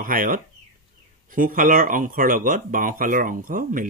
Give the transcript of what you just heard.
সহায়ত সোঁফালৰ অংশৰ লগত বাওঁফালৰ অংশ।